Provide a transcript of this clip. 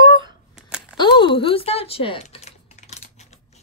Oh, who's that chick?